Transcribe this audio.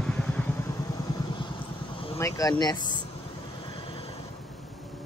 Oh my goodness.